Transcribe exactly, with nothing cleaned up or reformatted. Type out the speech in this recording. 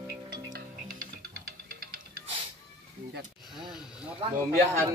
Bom.